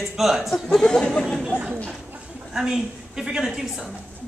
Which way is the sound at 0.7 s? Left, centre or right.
Centre.